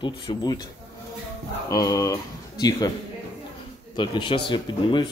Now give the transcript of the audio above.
Тут все будет тихо. Так, и сейчас я поднимаюсь.